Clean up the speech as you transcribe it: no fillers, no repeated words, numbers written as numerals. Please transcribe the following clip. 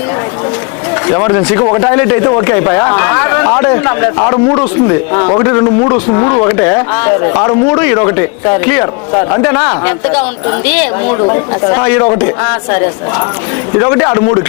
ఎమర్జెన్సీకి ఒక టాయిలెట్ అయితే ఓకే అయిపోయా. ఆడ మూడు వస్తుంది, ఒకటి రెండు మూడు వస్తుంది, మూడు ఒకటే, ఆడ మూడు ఈడొకటి, క్లియర్ అంతేనా? పెద్దగా ఉంటుంది మూడు. ఈడొకటి. సరే సార్. ఈడొకటి, ఆడ మూడు.